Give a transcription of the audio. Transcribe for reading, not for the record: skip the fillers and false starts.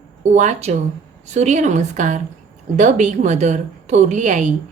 उवाच, सूर्यनमस्कार, the big mother, thoroughly I.